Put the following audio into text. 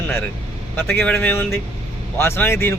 ఉన్నారు. కొత్తగా ఇవ్వడం ఏముంది? వాస్తవానికి దీని.